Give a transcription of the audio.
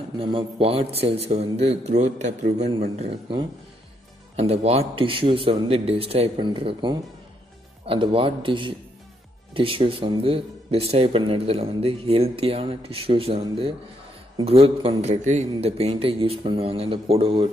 நம்ம வாட் செல்ஸை வந்து க்ரோத்தை ப்ரிவென்ட் பண்ணுறதுக்கும், அந்த வாட் டிஷ்யூஸை வந்து டிஸ்ட்ராய் பண்ணுறதுக்கும், அந்த what tissues வந்து டிஸ்ட்ராய் பண்ண இடத்துல வந்து ஹெல்த்தியான டிஷ்யூஸை வந்து க்ரோத் பண்ணுறதுக்கு இந்த பெயிண்ட்டை யூஸ் பண்ணுவாங்க, இந்த போடோ.